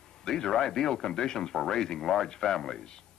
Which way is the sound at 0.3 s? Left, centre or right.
Centre.